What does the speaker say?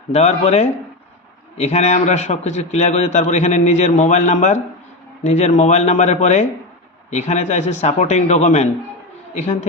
দেওয়ার পরে এখানে আমরা সব কিছু ক্লিয়ার করে, তারপর এখানে নিজের মোবাইল নাম্বার, নিজের মোবাইল নাম্বারের পরে এখানে চাইছে সাপোর্টিং ডকুমেন্ট। এখান থেকে।